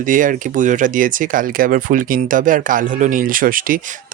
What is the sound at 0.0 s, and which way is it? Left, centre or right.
Speech, right.